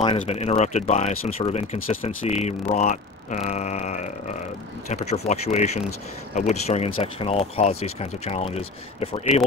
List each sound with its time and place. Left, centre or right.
0.0 s speech: left